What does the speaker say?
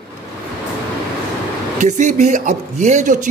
किसी भी, अब ये जो चीज।